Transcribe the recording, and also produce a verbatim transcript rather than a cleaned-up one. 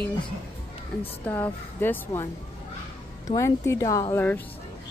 And stuff. This one, twenty dollars.